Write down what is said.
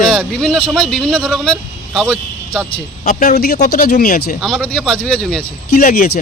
হ্যাঁ, বিভিন্ন সময় বিভিন্ন রকমের কাগজ চাচ্ছে। আপনার ওদিকে কতটা জমি আছে? আমার ওদিকে 5 বিঘা জমি আছে। কি লাগিয়েছেন?